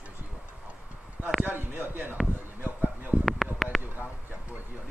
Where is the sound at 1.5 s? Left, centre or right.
Right.